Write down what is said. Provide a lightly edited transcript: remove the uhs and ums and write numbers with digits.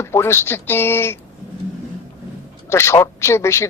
পরিস্থিতি সবচেয়ে বেশি।